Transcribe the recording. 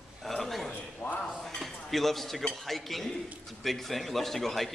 Wow. He loves to go hiking. It's a big thing. He loves to go hiking.